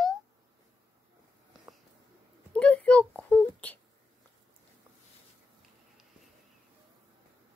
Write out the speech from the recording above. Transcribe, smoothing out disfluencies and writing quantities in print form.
You're so cute.